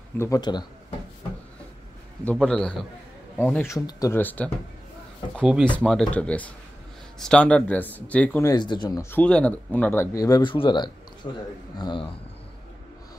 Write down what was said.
দোপাট্টাটা দেখো, অনেক সুন্দর তো ড্রেসটা, খুবই স্মার্ট একটা dress, standard dress, যে কোনো এজদের জন্য। সোজা না ওনার রাখবে, এভাবে সোজা রাখ। হ্যাঁ।